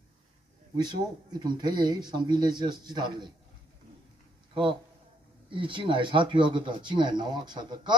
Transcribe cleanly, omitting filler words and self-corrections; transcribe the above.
We saw ithum theiya, some villages chithāda lei. Kha i Chingai sāthuiakha, Chingainao akha sāda.